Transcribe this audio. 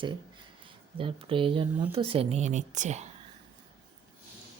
যার প্রয়োজন মতো সে নিয়ে নিচ্ছে।